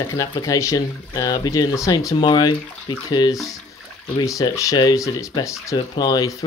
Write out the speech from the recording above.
Second application. I'll be doing the same tomorrow because the research shows that it's best to apply 3